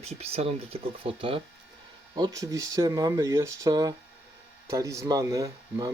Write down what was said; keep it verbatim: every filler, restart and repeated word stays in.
Przypisaną do tego kwotę. Oczywiście mamy jeszcze talizmany. Mamy.